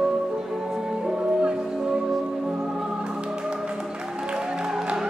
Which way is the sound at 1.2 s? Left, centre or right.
Right.